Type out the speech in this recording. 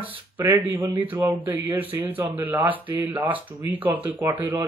Spread evenly throughout the year. Sales on the last day, last week of the quarter, or